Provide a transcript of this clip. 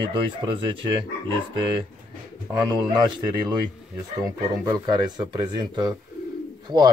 2012 este anul nașterii lui. Este un porumbel care se prezintă foarte